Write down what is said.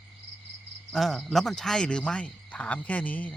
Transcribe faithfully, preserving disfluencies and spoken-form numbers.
เออ แล้วมันใช่หรือไม่ ถามแค่นี้นะ